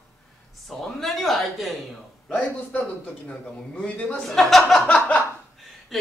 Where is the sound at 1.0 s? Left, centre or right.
Centre.